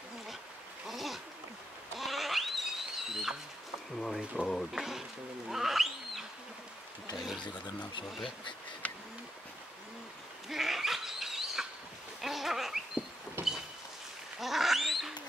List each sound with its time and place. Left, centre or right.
0.8 s a sound: centre
2.0 s goat: centre
4.4 s speech: right
4.7 s speech: centre
5.5 s a sound: centre
8.8 s bird: left
10.5 s goat: centre
12.2 s a sound: centre
14.4 s duck: centre